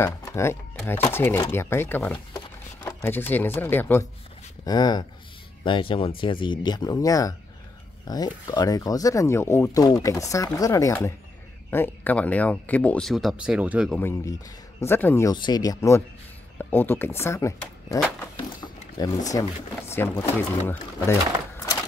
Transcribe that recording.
Đấy, hai chiếc xe này đẹp đấy các bạn ạ. Hai chiếc xe này rất là đẹp luôn. Đây, xem còn xe gì đẹp nữa nhá. Đấy, ở đây có rất là nhiều ô tô cảnh sát rất là đẹp này. Đấy, các bạn thấy không? Cái bộ sưu tập xe đồ chơi của mình thì rất là nhiều xe đẹp luôn. Ô tô cảnh sát này. Đấy. Để mình xem có xe gì không nào. Ở đây rồi.